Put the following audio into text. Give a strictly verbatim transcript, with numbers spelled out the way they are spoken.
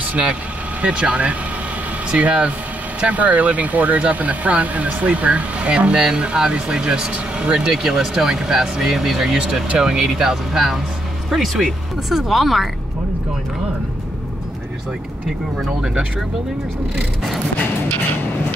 Gooseneck hitch on it. So you have temporary living quarters up in the front and the sleeper, and then obviously just ridiculous towing capacity. These are used to towing eighty thousand pounds. It's pretty sweet. This is Walmart. What is going on? They just like take over an old industrial building or something?